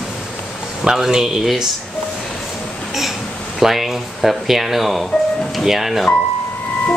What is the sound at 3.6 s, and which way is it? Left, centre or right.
Speech, centre.